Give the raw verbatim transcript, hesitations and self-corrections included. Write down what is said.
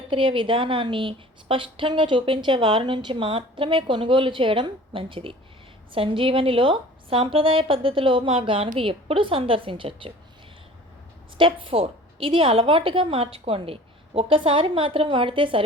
ప్రక్రియ విధానాన్ని స్పష్టంగా చూపించే వారి నుంచి మాత్రమే కొనుగోలు చేయడం మంచిది. సంజీవనిలో సాంప్రదాయ పద్ధతిలో మా గానుగ ఎప్పుడూ సందర్శించవచ్చు. స్టెప్ ఫోర్, ఇది అలవాటుగా మార్చుకోండి. ఒక్కసారి మాత్రం వాడితే సరి.